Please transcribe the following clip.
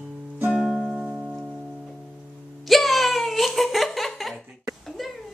Yay! I'm nervous.